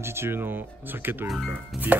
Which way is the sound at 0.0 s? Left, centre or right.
Centre.